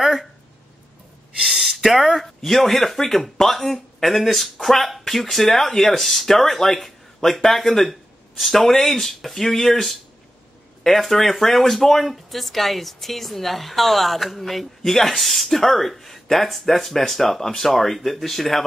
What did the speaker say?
Stir? You don't hit a freaking button and then this crap pukes it out? You gotta stir it like back in the Stone Age, a few years after Aunt Fran was born? This guy is teasing the hell out of me. You gotta stir it. That's messed up. I'm sorry. This should have